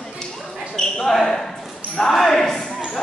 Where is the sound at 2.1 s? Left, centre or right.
Centre.